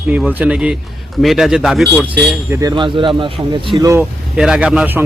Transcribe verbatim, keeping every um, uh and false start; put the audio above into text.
আপনি বলছেন নাকি মেয়েটা যে দাবি করছে যে দেড় মাস ধরে আপনার সঙ্গে ছিল, এর আগে আপনার সঙ্গে।